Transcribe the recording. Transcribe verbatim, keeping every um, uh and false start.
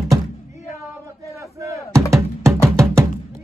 アマテラス。